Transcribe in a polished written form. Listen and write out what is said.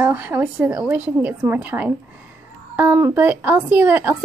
I wish I can get some more time. But I'll see you.